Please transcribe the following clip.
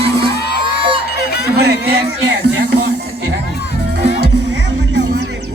สิบ่ได้แต่งแก้เสียเคราะห์สติฮะนี่ แล้วมันจะว่าได้